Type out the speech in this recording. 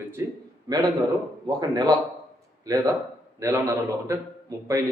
గురించి మేడం గారు ఒక నెల లేదా నెలన్నరలో అంటే 30.